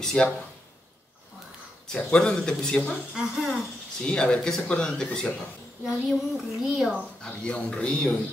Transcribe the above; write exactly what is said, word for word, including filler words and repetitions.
Tecuiciapa. ¿Se acuerdan de Tecuiciapa? Ajá. Sí, a ver, ¿qué se acuerdan de Tecuiciapa? Había un río. Había un río.